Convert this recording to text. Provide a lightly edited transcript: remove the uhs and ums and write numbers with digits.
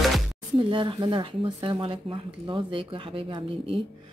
بسم الله الرحمن الرحيم، والسلام عليكم ورحمة الله. ازيكم يا حبايبي، عاملين إيه؟